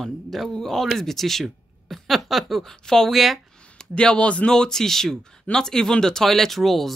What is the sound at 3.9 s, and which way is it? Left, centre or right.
Speech, left.